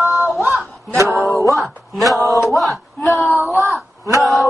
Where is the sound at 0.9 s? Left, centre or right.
Right.